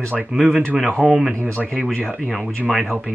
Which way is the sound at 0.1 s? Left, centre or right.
Centre.